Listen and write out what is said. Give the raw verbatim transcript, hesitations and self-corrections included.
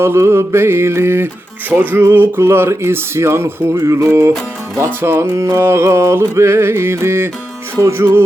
Beyli, çocuklar isyan huylu. Vatan ağalı beyli, çocuk.